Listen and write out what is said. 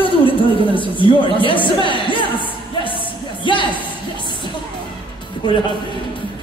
우린 다 이겨낼 수 있어. You're yes man. Yes. Yes. Yes. Yes. 뭐야?